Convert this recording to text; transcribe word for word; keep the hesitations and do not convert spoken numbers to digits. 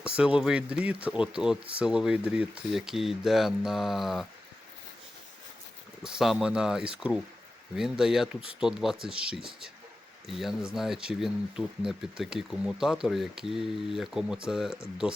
Силовий дріт, от, от силовий дріт, який йде на саме на іскру, він дає тут сто двадцять шість. І я не знаю, чи він тут не під такий комутатор, який, якому це.